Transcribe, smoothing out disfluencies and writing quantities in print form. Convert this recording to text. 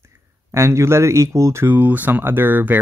And you let it equal to some other